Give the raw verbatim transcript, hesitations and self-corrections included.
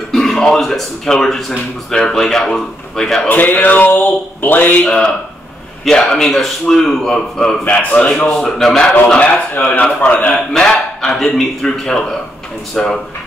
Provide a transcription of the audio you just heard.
All those guys. Kale Richardson was there. Blake Atwell. Blake Atwell. Kale, Blake. Uh, yeah, I mean, a slew of, of Matt Slagle. Uh, no, Matt was not. oh, Matt's no, not part of that. Matt, I did meet through Kale though, and so.